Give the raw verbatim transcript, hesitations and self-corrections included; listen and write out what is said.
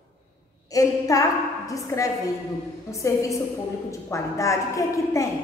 Ele está descrevendo um serviço público de qualidade. O que é que tem?